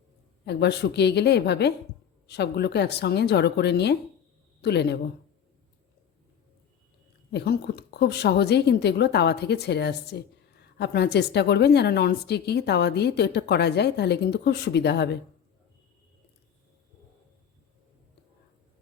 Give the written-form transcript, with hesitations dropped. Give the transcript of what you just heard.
একবার শুকিয়ে গেলে এভাবে সবগুলোকে একসঙ্গে জড়ো করে নিয়ে তুলে নেব। দেখুন খুব সহজেই কিন্তু এগুলো তাওয়া থেকে ছেড়ে আসছে। আপনারা চেষ্টা করবেন যেন ননস্টিকি তাওয়া দিয়ে তো এটা করা যায়, তাহলে কিন্তু খুব সুবিধা হবে।